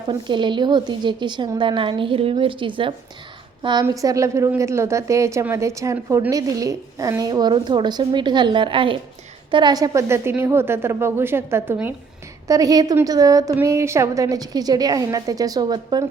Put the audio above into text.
आपण केलेली होती, जे की शेंगदाणा आणि हिरवी मिरचीचं मिक्सरला फिरवून घेतलं होतं, ते याच्यामध्ये छान फोडणी दिली आणि वरून थोडंसं मीठ घालणार आहे. तर अशा पद्धतीने होतं, तर बघू शकता तुम्ही. तर हे तुमचं तुम्ही साबुदाण्याची खिचडी आहे ना, त्याच्यासोबत पण.